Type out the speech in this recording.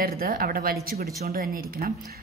അവിടെ വലിച്ചു പിടിച്ചുകൊണ്ട് തന്നെ ഇരിക്കണം.